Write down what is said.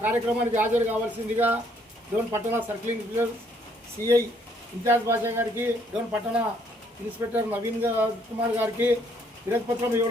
కార్యక్రమానికి హాజరు కావాల్సిందిగా డోన్ పట్టణ circle inspector CI Imtiaz బాషా గారికి, డోన్ పట్టణ ఇన్స్పెక్టర్ నవీన్ కుమార్ గారికి వినతిపత్రం ఇవ్వడం.